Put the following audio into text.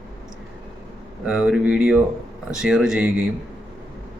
ഒരു video share ചെയ്യുകയും.